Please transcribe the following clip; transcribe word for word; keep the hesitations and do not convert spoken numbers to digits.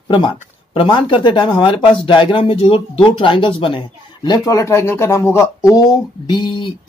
प्रमाण प्रमाण करते टाइम हमारे पास डायग्राम में जो दो ट्रायंगल्स बने हैं, लेफ्ट वाला ट्रायंगल का नाम होगा O D.